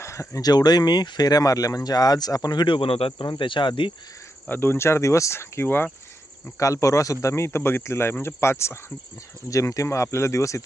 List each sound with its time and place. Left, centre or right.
0.0 s a sound: left
0.4 s speech: left
3.1 s speech: left
4.4 s speech: left
6.6 s speech: left
9.5 s speech: left